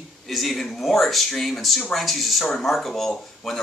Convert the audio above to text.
is even more extreme, and Super Enchies are so remarkable when they're